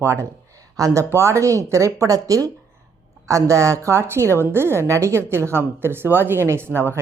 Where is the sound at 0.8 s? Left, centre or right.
Right.